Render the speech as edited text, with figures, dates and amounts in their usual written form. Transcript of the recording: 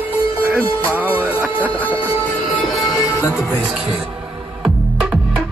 El power. Let the bass kick.